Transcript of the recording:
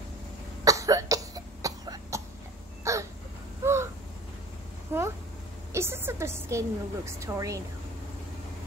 Huh? Is this the skin you look story now?